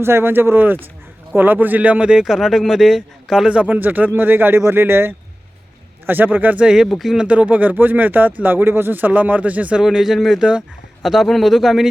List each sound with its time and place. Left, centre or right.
0.0 s speech: right; by 3.5 s centre
3.5 s speech: right
6.8 s speech: centre
7.2 s speech: right
9.8 s speech: centre